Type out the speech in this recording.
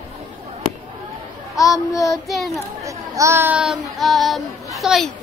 The dinner, size.